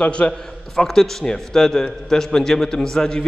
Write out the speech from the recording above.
Także faktycznie wtedy też będziemy tym zadziwieni.